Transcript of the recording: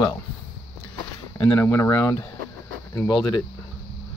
Well. And then I went around and welded it.